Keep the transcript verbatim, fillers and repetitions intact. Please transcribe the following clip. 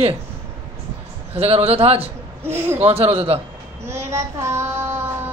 खिज़र का रोज़ा था आज? कौन सा रोज़ा था? मेरा था।